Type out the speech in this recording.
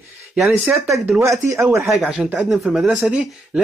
يعني سيادتك دلوقتي أول حاجة عشان تقدم في المدرسة دي.